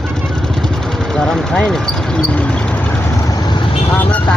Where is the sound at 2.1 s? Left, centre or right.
Left.